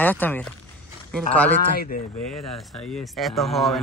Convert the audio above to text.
Esta, mira. Mira el cabalito. Ay, de veras, ahí está. Estos jóvenes.